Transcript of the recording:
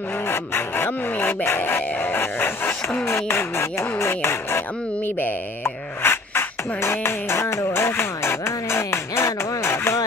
Yummy, yummy bear. Yummy, yummy, yummy, yummy, yummy bear. Running out of work, running out of work.